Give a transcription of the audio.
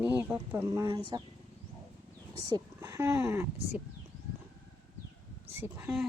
นี่ก็ประมาณสัก 15 15